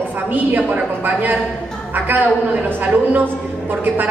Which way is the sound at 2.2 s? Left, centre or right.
Right.